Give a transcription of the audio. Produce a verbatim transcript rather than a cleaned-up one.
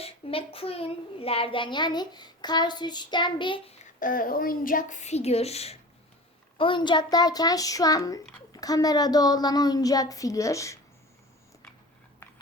McQueen'lerden, yani Cars üçten bir e, oyuncak figür. Oyuncak derken şu an kamerada olan oyuncak figür.